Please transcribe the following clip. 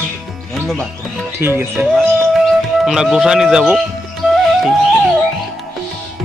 ধন্যবাদ, ধন্যবাদ। ঠিক আছে, আমরা গোসানি যাব। ঠিক আছে।